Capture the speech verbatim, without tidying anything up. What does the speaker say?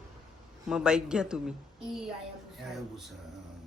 मग बाईक घ्या तुम्ही. ई आया. हायाबुसा.